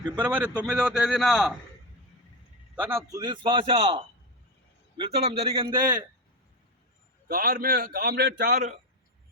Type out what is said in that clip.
ఫిబ్రవరి 9వ తేదీన తన తుది శ్వాస విడచడం జరిగింది. కామ్రేడ్ చార్.